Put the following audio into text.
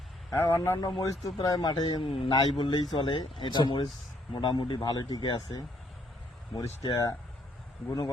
হ্যাঁ, অন্যান্য মরিচ তো প্রায় মাঠে নাই বললেই চলে। এটা মরিচ মোটামুটি ভালো টিকে আছে। মরিচটা গুণগত।